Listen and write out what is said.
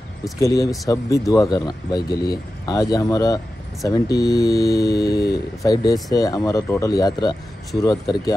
उसके लिए भी सब भी दुआ करना भाई के लिए। आज हमारा 75 डेज से हमारा टोटल यात्रा शुरुआत करके।